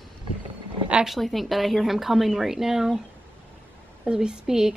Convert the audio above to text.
I actually think that I hear him coming right now as we speak.